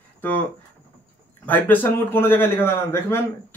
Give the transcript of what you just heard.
তো vibration mode কোনো জায়গায় লেখা থাকে না, দেখবেন।